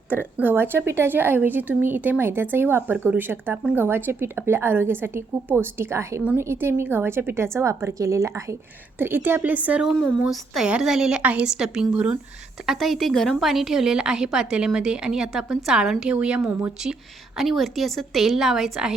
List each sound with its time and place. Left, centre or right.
0.1 s a woman's voice: centre